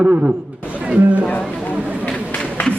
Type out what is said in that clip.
Veriyoruz.